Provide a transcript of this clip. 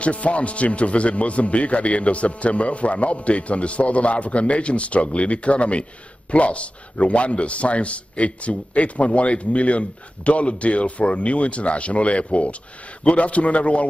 Funds team to visit Mozambique at the end of September for an update on the Southern African nation's struggling economy. Plus, Rwanda signs $8.18 million deal for a new international airport. Good afternoon, everyone.